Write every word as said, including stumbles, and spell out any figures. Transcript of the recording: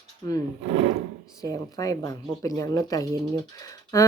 อืม แสงไฟบังบ่เป็นหยังเนาะแต่เห็นอยู่